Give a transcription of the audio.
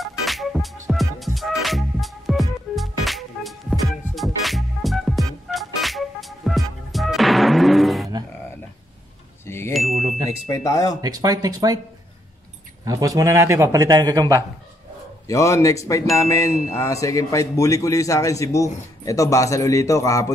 Sige. Ulog na. Next fight tayo. Next fight, next fight. Tapos muna natin, papalit tayo ng gagamba. Yon, next fight namin. Second fight, bully ko ulit sa akin, Cebu. Ito, basal ulit ito. Kahapon.